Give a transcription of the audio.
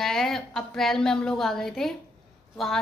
अप्रैल में हम लोग आ गए थे वहाँ।